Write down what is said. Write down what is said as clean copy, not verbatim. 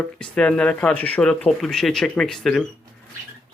İsteyenlere karşı şöyle toplu bir şey çekmek istedim.